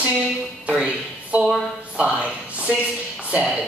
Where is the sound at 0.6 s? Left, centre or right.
Right.